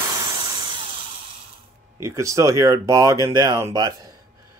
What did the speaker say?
You could still hear it bogging down, but